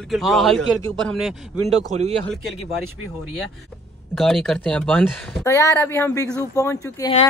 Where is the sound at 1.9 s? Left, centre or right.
Right.